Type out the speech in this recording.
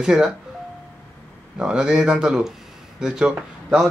No, no tiene tanta luz. De hecho,